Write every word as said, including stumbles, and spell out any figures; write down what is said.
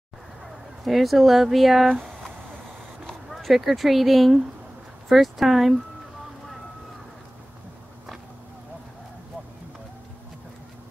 There's Olivia. Trick-or-treating. First time.